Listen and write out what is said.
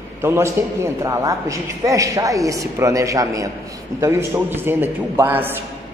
Então nós temos que entrar lá para a gente fechar esse planejamento. Então eu estou dizendo aqui o básico.